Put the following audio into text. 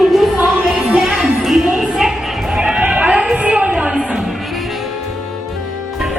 Song, let's dance. You know the step? I like to see you all dancing.